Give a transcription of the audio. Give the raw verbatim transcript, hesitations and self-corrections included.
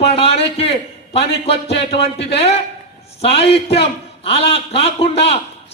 చెప్పడానికి పనికొచ్చేటువంటిదే సాహిత్యం. అలా కాకుండా.